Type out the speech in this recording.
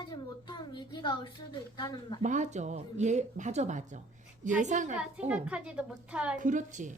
하지 못한 위기가 올 수도 있다는 말. 맞아. 예, 맞아, 맞아. 자기가 생각하지도 못한. 그렇지.